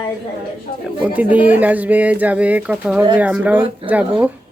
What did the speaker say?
প্রতিদিন আসবে যাবে, কথা হবে, আমরাও যাব।